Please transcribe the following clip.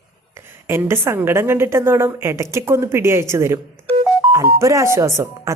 എന്റെ സങ്കടം കണ്ടിട്ടെന്നോണം ഇടയ്ക്കൊക്കെ ഒന്ന് പിടിയയച്ചു തരും. അല്പൊരാശ്വാസം.